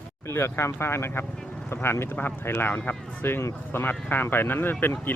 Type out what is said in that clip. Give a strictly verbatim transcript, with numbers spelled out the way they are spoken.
เป็นเรือข้ามฟากนะครับ สะพานมิตรภาพไทยลาวนะครับ ซึ่งสามารถข้ามไปนั้นเป็นกิ